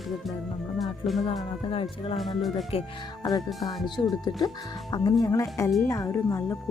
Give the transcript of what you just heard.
കൊടുത്തിട്ടുണ്ടായിരുന്നു. നമ്മുടെ നാട്ടിലൊന്നും കാണാത്ത കാഴ്ചകളാണല്ലോ ഇതൊക്കെ. അതൊക്കെ കാണിച്ചു കൊടുത്തിട്ട് അങ്ങനെ ഞങ്ങൾ എല്ലാവരും നല്ല.